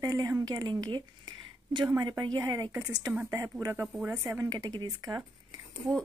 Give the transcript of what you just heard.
पहले हम क्या लेंगे, जो हमारे पास ये हायरार्किकल सिस्टम आता है पूरा का पूरा 7 कैटेगरीज का, वो।